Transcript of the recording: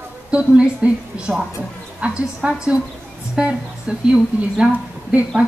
Totul este joacă. Acest spațiu sper să fie utilizat de